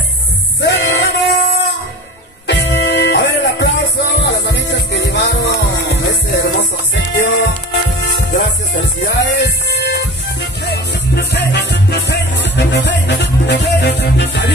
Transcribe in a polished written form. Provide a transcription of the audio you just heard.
Serrano. A ver el aplauso a las damitas que llevaron este hermoso obsequio. Gracias, felicidades.